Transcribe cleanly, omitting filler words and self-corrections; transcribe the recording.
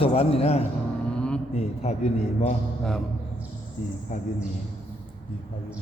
สวรรค์นี่นะ นี่ภาพอยู่นี่บ่ ครับ นี่ภาพอยู่นี่ นี่ภาพอยู่น